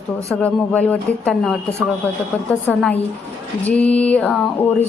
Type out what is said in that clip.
सगळं मोबाईलवरतीच त्यांना वाटतं सगळं कळतं, पण तसं नाही. जी.